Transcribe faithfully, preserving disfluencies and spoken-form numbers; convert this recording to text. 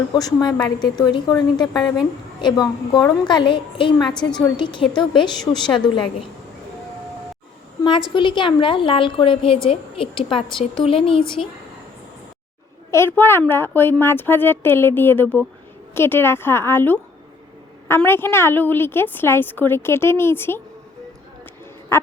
অল্প সময় বাড়িতে তৈরি করে নিতে পারবেন এবং গরমকালে এই মাছের ঝোলটি খেতেও বেশ সুস্বাদু লাগে। মাছগুলিকে আমরা লাল করে ভেজে একটি পাত্রে তুলে নিয়েছি। এরপর আমরা ওই মাছ ভাজার তেলে দিয়ে দেবো কেটে রাখা আলু। আমরা এখানে আলুগুলিকে স্লাইস করে কেটে নিয়েছি।